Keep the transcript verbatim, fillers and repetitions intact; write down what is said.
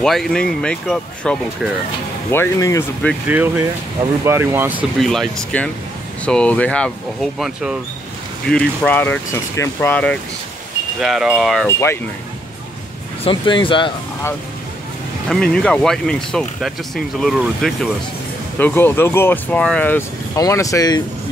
Whitening, makeup, trouble care. Whitening is a big deal here. Everybody wants to be light skinned. So they have a whole bunch of beauty products and skin products that are whitening. Some things I, I, I mean, you got whitening soap. That just seems a little ridiculous. They'll go, they'll go as far as, I wanna say,